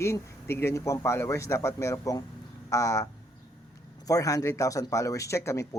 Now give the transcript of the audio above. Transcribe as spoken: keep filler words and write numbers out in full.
Tignan niyo po ang followers. Dapat meron pong uh, four hundred thousand followers. Check kami po.